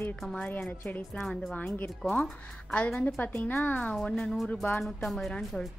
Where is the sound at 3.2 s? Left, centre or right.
Left.